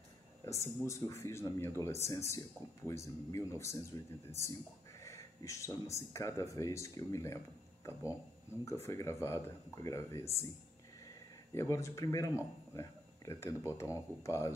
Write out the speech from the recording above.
Essa música eu fiz na minha adolescência, compus em 1985 e chama-se Cada Vez Que Eu Me Lembro, tá bom? Nunca foi gravada, nunca gravei assim. E agora de primeira mão, né? Pretendo botar uma roupagem.